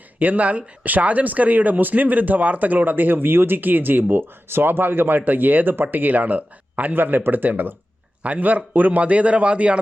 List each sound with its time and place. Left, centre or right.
0.2 s a man's voice: right